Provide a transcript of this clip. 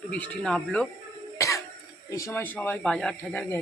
বৃষ্টি নামলো, এই সময় সবাই বাজার টাজার গেছে।